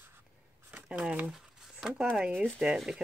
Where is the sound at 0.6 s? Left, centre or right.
Right.